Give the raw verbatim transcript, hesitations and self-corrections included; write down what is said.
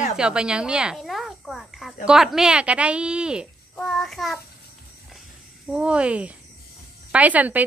เสี่ยวไปหยังเมีย ไปนอนกอดครับ กอดแม่ก็ได้ กอดครับ โอ้ย ไปสั่นไป